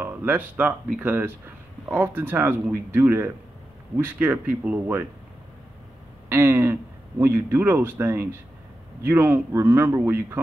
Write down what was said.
Let's stop, because oftentimes when we do that, we scare people away. And when you do those things, you don't remember where you come